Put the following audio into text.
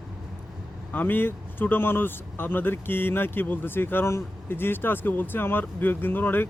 আমি ছোটো মানুষ, আপনাদের কি না কি বলতেছি, কারণ এই জিনিসটা আজকে বলছি আমার দু একদিন ধরে অনেক।